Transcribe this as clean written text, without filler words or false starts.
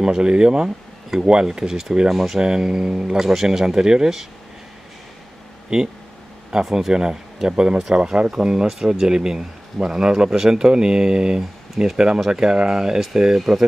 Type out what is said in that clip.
El idioma, igual que si estuviéramos en las versiones anteriores, y a funcionar. Ya podemos trabajar con nuestro Jelly Bean. Bueno, no os lo presento ni esperamos a que haga este proceso.